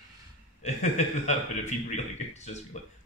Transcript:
That would have been really good to just be like,